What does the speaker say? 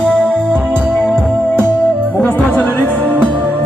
মুখস্থ আছে লিরিক্স?